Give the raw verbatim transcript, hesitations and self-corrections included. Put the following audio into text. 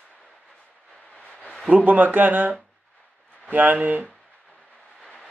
ربما كان يعني.